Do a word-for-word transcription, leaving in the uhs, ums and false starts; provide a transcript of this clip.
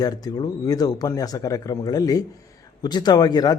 ವಿದ್ಯಾರ್ಥಿಗಳು ವಿವಿಧ ಉಪನ್ಯಾಸ ಕಾರ್ಯಕ್ರಮಗಳಲ್ಲಿ ಉಚಿತವಾಗಿ ರಾಜ್ಯ.